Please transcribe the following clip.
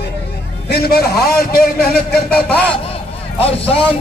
दिन भर हाड़ तोड़ मेहनत करता था और शाम।